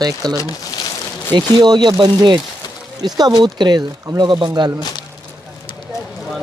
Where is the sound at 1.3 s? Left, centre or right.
Right.